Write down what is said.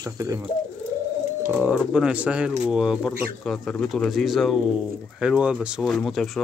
تحت الإمري. ربنا يسهل، وبرضك تربيته لذيذة وحلوة، بس هو اللي متعب شوية.